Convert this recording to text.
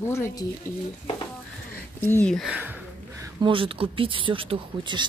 Городе и может купить все, что хочешь.